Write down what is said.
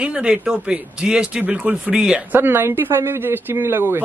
इन रेटों पे जीएसटी बिल्कुल फ्री है। सर 95 में भी जीएसटी नहीं लगोगे?